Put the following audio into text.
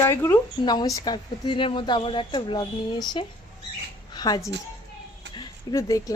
জয়গুরু, নমস্কার। প্রতিদিনের মতো আবার একটা ব্লগ নিয়ে এসে হাজির। একটু দেখলাম।